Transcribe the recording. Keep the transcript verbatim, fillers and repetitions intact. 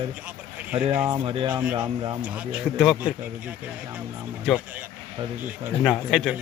হরে রাম হরে রাম রাম রাম হরে হরে। শুদ্ধ ভক্তের হরে কৃষ্ণ হরে কৃষ্ণ রাম রাম জপ। হরে কৃষ্ণ। না, তাই তো।